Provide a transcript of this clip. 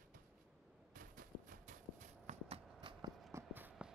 (no speech)